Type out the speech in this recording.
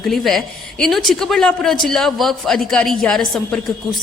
ಗಳಿವೆ. ಇನ್ನು ಚಿಕ್ಕಬಳ್ಳಾಪುರ ಜಿಲ್ಲಾ ವಕ್ಫ್ ಅಧಿಕಾರಿ ಯಾರ ಸಂಪರ್ಕಕ್ಕೂ.